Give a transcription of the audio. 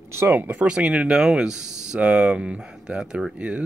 So the first thing you need to know is that there is